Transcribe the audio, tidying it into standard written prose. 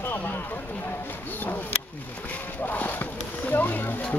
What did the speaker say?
So.